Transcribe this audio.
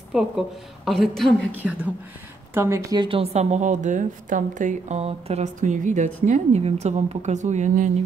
Spoko, ale tam jak jadą, tam jak jeżdżą samochody w tamtej, o, teraz tu nie widać, nie? Nie wiem, co wam pokazuję, nie, nie.